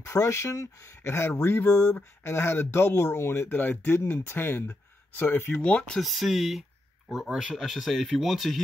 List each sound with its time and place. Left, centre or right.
0.0 s speech: left
5.5 s speech: centre
5.9 s speech: centre